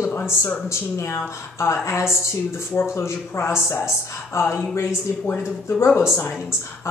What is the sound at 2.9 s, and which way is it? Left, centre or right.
A woman's voice, left.